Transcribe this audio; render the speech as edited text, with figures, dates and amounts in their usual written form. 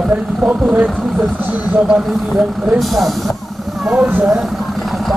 Po turecku ze skrzyżowanymi rękami. Może.